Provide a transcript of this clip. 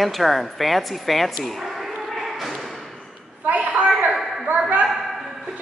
Lantern. Fancy, fancy. Fight harder, Barbara. Put